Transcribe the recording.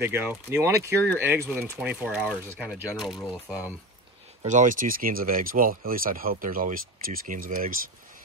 They go. And you want to cure your eggs within 24 hours is kind of general rule of thumb. There's always 2 skeins of eggs. Well, at least I'd hope there's always 2 skeins of eggs.